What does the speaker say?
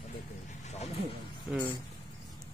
Bị chó. Ừ.